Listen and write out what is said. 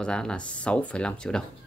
Giá là 6,5 triệu đồng.